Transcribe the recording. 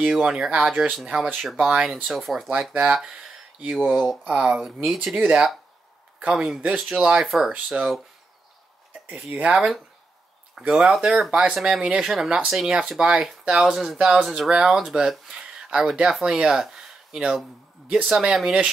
On your address and how much you're buying and so forth like that. You will need to do that coming this July 1st. So if you haven't, go out there, buy some ammunition. I'm not saying you have to buy thousands and thousands of rounds, but I would definitely, get some ammunition.